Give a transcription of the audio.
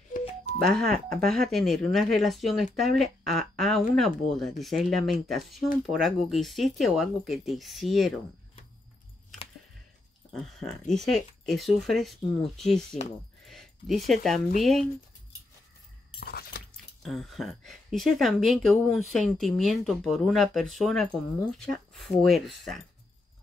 Vas a tener una relación estable a una boda. Dice, hay lamentación por algo que hiciste o algo que te hicieron. Ajá. Dice que sufres muchísimo. Dice también, ajá. Dice también que hubo un sentimiento por una persona con mucha fuerza.